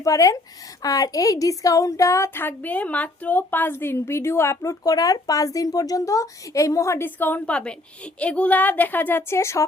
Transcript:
পারেন। আর এই ডিসকাউন্টটা থাকবে মাত্র 5 দিন, ভিডিও আপলোড করার 5 দিন পর্যন্ত এই মহা ডিসকাউন্ট পাবেন। এগুলা দেখা যাচ্ছে সব।